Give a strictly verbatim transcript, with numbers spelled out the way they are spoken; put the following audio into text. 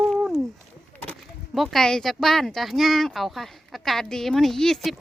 น บ่ไกลจากบ้านจ้ะย่างเอาค่ะ อากาศดีมื้อนี้ยี่สิบ